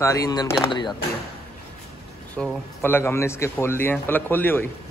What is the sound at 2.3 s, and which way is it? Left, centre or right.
Speech, centre.